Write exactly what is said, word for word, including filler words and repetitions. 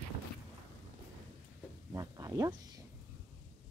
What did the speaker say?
仲良し。